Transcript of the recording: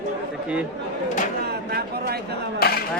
দেখি।